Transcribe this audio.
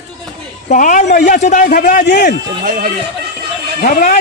तोहार मैया चुदाई, घबरा जिन, घबरा।